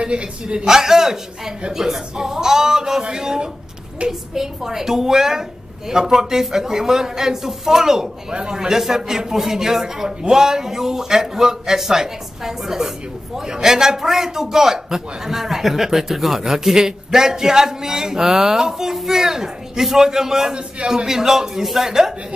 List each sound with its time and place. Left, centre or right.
0.0 s a woman's voice: right
0.7 s a man's voice: centre
4.0 s a woman's voice: right
4.4 s a man's voice: centre
8.3 s speech: right
8.5 s a man's voice: centre